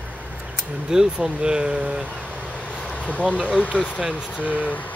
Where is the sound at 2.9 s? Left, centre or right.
Left.